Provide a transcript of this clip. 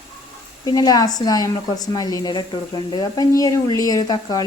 പിന്നെ ലാസ്റ്റ് ഇതാ നമ്മൾ കുറച്ച് മല്ലിന്റെ ഇല ഇട്ട് കൊടുക്കുന്നുണ്ട്. അപ്പം ഇനി ഒരു ഉള്ളി ഒരു തക്കാളി.